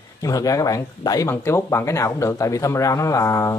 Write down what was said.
Nhưng mà thực ra các bạn đẩy bằng cái bút, bằng cái nào cũng được, tại vì thumb around nó là.